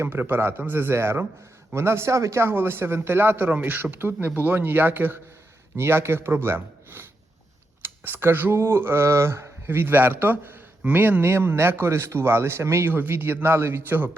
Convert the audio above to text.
Препаратом, ЗЗРом, вона вся витягувалася вентилятором, і щоб тут не було ніяких проблем. Скажу відверто, ми ним не користувалися, ми його від'єднали від цього.